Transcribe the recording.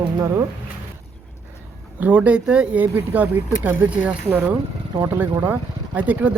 ఉంటున్నారు. రోడ్ అయితే ఏ బిట్గా bit complete చేసేస్తున్నారు టోటల్లీ కూడా. అయితే ఇక్కడ.